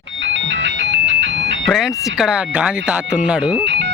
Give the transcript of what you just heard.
Friends, ఇక్కడ గాంధీ తాత ఉన్నాడు.